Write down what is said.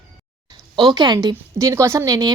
Okay అండి, దీనికోసం నేను.